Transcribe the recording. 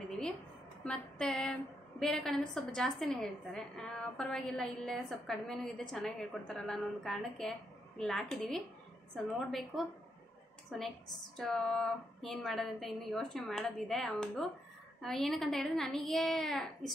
ಮಾಡಿದ್ದೀವಿ. ಮತ್ತು ಬೇರೆ ಕಡೆ ಅಂದರೆ ಸ್ವಲ್ಪ ಜಾಸ್ತಿನೇ ಹೇಳ್ತಾರೆ. ಪರವಾಗಿಲ್ಲ, ಇಲ್ಲೇ ಸ್ವಲ್ಪ ಕಡಿಮೆನೂ ಇದೆ, ಚೆನ್ನಾಗಿ ಹೇಳ್ಕೊಡ್ತಾರಲ್ಲ ಅನ್ನೋ ಒಂದು ಕಾರಣಕ್ಕೆ ಇಲ್ಲಿ ಹಾಕಿದ್ದೀವಿ. ಸೊ ನೋಡಬೇಕು. ಸೊ ನೆಕ್ಸ್ಟ್ ಏನು ಮಾಡೋದಂತ ಇನ್ನೂ ಯೋಚನೆ ಮಾಡೋದಿದೆ. ಒಂದು ಏನಕ್ಕಂತ ಹೇಳಿದ್ರೆ ನನಗೆ.